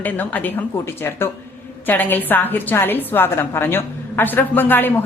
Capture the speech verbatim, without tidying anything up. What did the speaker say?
െന്നും അദ്ദേഹം കൂട്ടിച്ചേർത്തു. ചടങ്ങിൽ സാഹിർ ചാലിൽ സ്വാഗതം പറഞ്ഞു. അഷ്റഫ് ബംഗാളി.